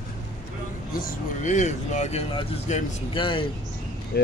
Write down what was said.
This is what it is. You know, again, I just gave him some game.